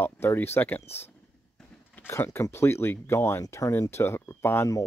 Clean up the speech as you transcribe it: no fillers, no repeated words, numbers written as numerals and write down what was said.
30 seconds. Completely gone, turned into fine mold.